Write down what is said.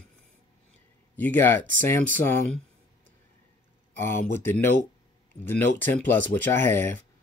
You got Samsung with the Note 10 Plus, which I have.